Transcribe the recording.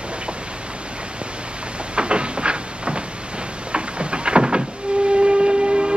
(no speech)